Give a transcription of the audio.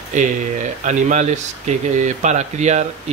Animales que para criar.